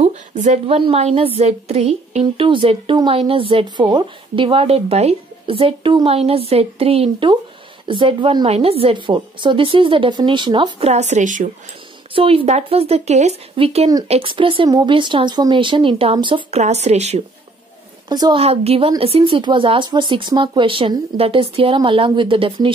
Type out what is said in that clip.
Z1 minus Z3 into Z2 minus Z4 divided by Z2 minus Z3 into Z1 minus Z4. So this is the definition of cross ratio. So if that was the case, we can express a Mobius transformation in terms of cross ratio. So I have given, since it was asked for 6 mark question, that is theorem along with the definition.